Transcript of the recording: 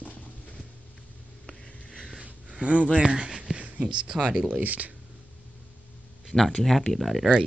Well, there. He's caught at least. He's not too happy about it, are you?